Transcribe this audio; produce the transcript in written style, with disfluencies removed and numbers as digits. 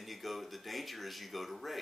The danger is you go to race.